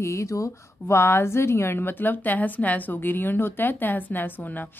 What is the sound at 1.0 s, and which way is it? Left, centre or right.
A woman's voice, left.